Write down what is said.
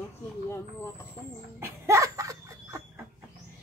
Yamwak.